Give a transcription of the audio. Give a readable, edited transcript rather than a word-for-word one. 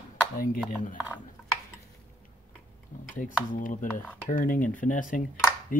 I can get into that one. It takes us a little bit of turning and finessing.